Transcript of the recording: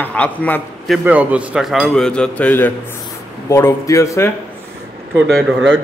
হাত মাত টেপে অবস্থা খারাপ হয়ে যাচ্ছে। এই যে বরফ দিয়েছে ঠোঁটে ধরার।